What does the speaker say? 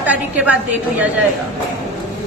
तारीख के बाद देख लिया जाएगा।